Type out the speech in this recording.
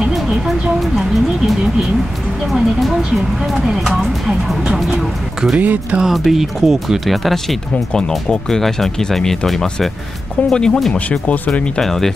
請用幾分鐘留意呢段短片，因為你嘅安全對我哋嚟講係好重要。グレーターベイ航空という新しい香港の航空会社の機材見えております。今後日本にも就航するみたいなので、